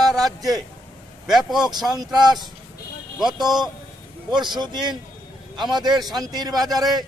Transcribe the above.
রাজ্যে ব্যাপক সন্ত্রাস। গত পরশুদিন আমাদের শান্তির বাজারে।